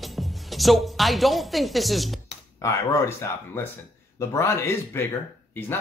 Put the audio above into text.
So I don't think this is... All right, we're already stopping. Listen, LeBron is bigger. He's not.